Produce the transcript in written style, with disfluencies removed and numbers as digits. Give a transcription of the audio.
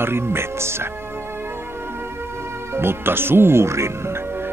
Metsä. Mutta suurin.